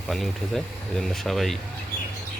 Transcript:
পানি উঠে যায়, এই জন্য সবাই।